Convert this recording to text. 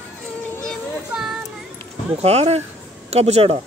मुझे बुखार है। बुखार है? कब चढ़ा?